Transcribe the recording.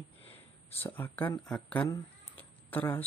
Seakan-akan terasa.